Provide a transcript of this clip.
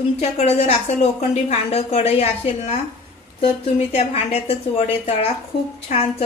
तुमच्याकडे जर असं लोखंडी भांडं कढई असेल ना तर तुम्ही त्या भांड्यातच वडे तळा, खूप छान.